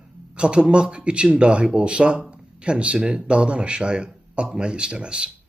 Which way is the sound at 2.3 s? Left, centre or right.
Right.